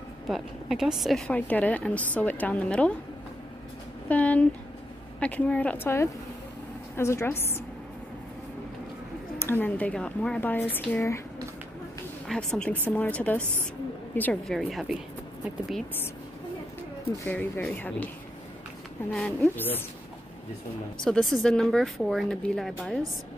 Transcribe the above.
But I guess if I get it and sew it down the middle, then I can wear it outside as a dress. And then they got more abayas here. I have something similar to this. These are very heavy, like the beads. Very, very heavy. And then, oops. So this is the number for Nabila abayas.